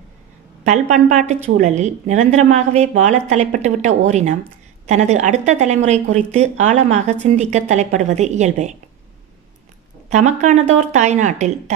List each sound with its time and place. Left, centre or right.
0.7 s speech: right
10.0 s speech: right